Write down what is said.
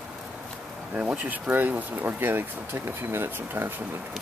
And once you spray with the organics, it'll take a few minutes sometimes for them to